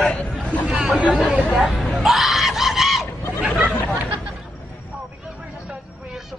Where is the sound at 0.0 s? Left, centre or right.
Centre.